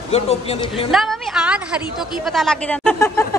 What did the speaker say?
جو ٹوپیاں دیکھنیاں۔ نہ ممی، آہ ہری توں کی پتہ لگ جاندا؟